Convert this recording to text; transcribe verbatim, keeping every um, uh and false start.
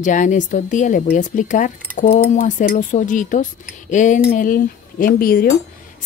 Ya en estos días les voy a explicar cómo hacer los hoyitos en el en vidrio.